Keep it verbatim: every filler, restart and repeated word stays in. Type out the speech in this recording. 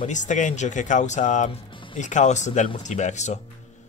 Di Strange che causa il caos del multiverso.